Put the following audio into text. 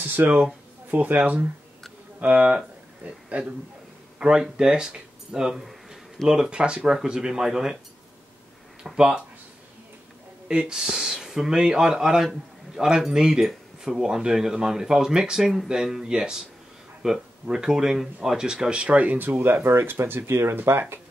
SSL 4000, a great desk. A lot of classic records have been made on it, but it's, for me, I don't need it for what I'm doing at the moment. If I was mixing, then yes, but recording, I just go straight into all that very expensive gear in the back.